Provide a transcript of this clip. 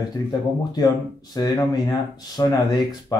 Estricta combustión se denomina zona de expansión.